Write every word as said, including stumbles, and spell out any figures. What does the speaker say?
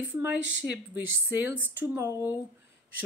If my ship which sails tomorrow.